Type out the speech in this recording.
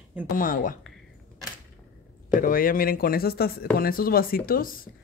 Y toma agua. Pero ella, miren, con esos vasitos.